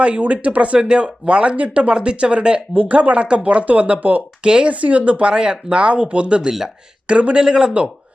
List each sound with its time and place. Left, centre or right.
0.0 s speech: right
2.7 s speech: right
5.3 s speech: right
7.3 s speech: centre